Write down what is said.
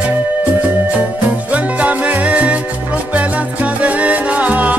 Suéltame, rompe las cadenas.